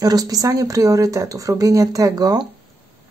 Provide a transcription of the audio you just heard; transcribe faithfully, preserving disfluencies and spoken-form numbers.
Rozpisanie priorytetów, robienie tego,